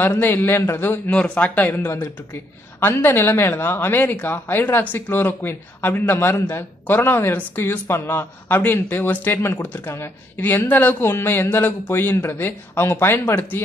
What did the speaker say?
மருந்தே இல்லைன்றது இன்னொரு ஃபேக்டாக இருந்து வந்துகிட்டு இருக்கு. அந்த நிலைமையில தான் America hydroxy chloroquine அப்படின்ற மருந்தை கொரோனா வைரஸ்க்கு யூஸ் பண்ணலாம் அப்படின்ட்டு ஒரு ஸ்டேட்மெண்ட் கொடுத்துருக்காங்க. இது எந்த அளவுக்கு உண்மை எந்த அளவுக்கு பொய்ன்றது அவங்க பயன்படுத்தி